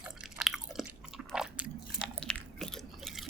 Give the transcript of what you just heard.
(no speech)